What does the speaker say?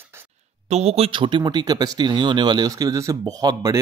तो वो कोई छोटी मोटी कैपेसिटी नहीं होने वाले, उसकी वजह से बहुत बड़े।